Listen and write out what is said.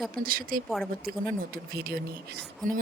আপনাদের সাথে পরবর্তী কোনো নতুন ভিডিও নিয়ে। হনুমান।